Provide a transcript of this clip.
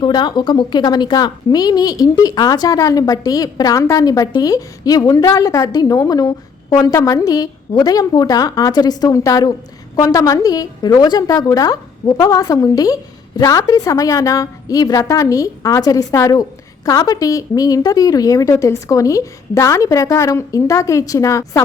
కూడా ఒక ముఖ్య గమనిక, మీ మీ ఇంటి ఆచారాలను బట్టి, ప్రాంతాన్ని బట్టి ఈ ఉండ్రాళ్ల తద్ది నోమును కొంతమంది ఉదయం పూట ఆచరిస్తూ ఉంటారు. కొంతమంది రోజంతా కూడా ఉపవాసం ఉండి రాత్రి సమయాన ఈ వ్రతాన్ని ఆచరిస్తారు. కాబట్టి మీ ఇంట తీరు ఏమిటో తెలుసుకొని దాని ప్రకారం ఇందాకే ఇచ్చిన.